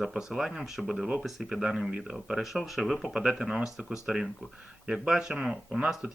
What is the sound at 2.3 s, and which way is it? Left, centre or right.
Speech, centre.